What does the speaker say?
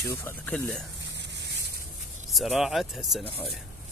شوف هذا كله زراعة هالسنة هاي.